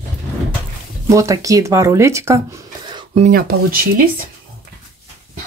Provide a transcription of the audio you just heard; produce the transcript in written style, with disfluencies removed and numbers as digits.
Вот такие два рулетика у меня получились.